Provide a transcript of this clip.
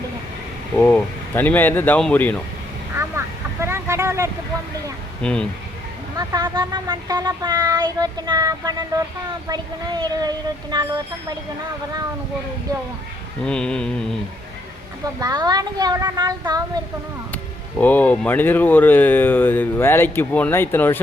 ஓ, தனிமையாக இருந்து தவம் புரியணும். ஆமாம், அப்போ தான் கடவுளருக்கு போக முடியும். ம். சும்மா சாதாரண மனுஷால 12 வருஷம் படிக்கணும், 24 வருஷம் படிக்கணும், அப்போ தான் அவனுக்கு ஒரு உத்தியோகம். ம் ம் ம், ம். அப்போ பகவானுக்கு எவ்வளோ நாள் தவம் இருக்கணும்? ஓ, மனிதர்கள் ஒரு வேலைக்கு போகணுன்னா இத்தனை வருஷம்.